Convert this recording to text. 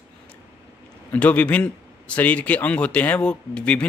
जो विभिन्न शरीर के अंग होते हैं वो विभिन्न।